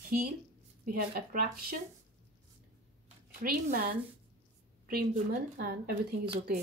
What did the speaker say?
Heal, we have attraction, dream man, dream woman, and everything is okay.